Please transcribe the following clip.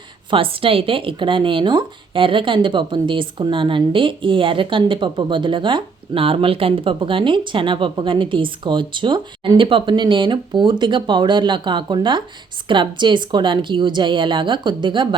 First అయితే ఇక్కడ నేను ఎర్ర కందిపప్పును తీసుకున్నానండి. ఈ ఎర్ర కందిపప్పు బదులుగా నార్మల్ కందిపప్పు కానీ శనగపప్పు కానీ తీసుకోవచ్చు. కందిపప్పుని నేను పూర్తిగా పౌడర్లా కాకుండా స్క్రబ్ చేసుకోవడానికి యూజ్ అయ్యేలాగా కొద్దిగా.